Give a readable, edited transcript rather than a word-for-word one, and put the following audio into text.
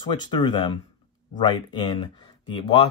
Switch through them right in the watch.